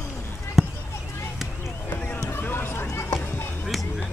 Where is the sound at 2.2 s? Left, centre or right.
Left.